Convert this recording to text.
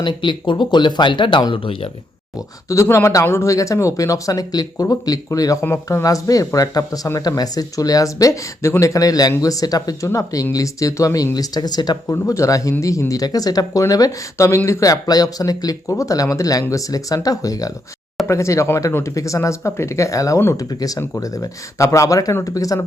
Click করব, করলে ফাইলটা ডাউনলোড হয়ে যাবে। তো দেখুন, আমার ডাউনলোড হয়ে গেছে। আমি ওপেন অপশানে ক্লিক করব। ক্লিক করলে এরকম অপশান আসবে। এরপর একটা আপনার সামনে একটা মেসেজ চলে আসবে। দেখুন, এখানে ল্যাঙ্গুয়েজ সেট আপের জন্য আপনি ইংলিশ, যেহেতু আমি ইংলিশটাকে সেট আপ করে নেবো, যারা হিন্দি হিন্দিটাকে সেট আপ করে নেবেন। তো আমি ইংলিশ করে অ্যাপ্লাই অপশানে ক্লিক করবো, তাহলে আমাদের ল্যাঙ্গুয়েজ সিলেকশানটা হয়ে গেল। আপনার কাছে এরকম একটা নোটিফিকেশান আসবে, আপনি এটাকে অ্যালাউ নোটিফিকেশান করে দেবেন। তারপর আবার একটা নোটিফিকেশান।